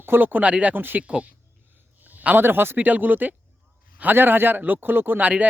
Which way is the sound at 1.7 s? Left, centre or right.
Right.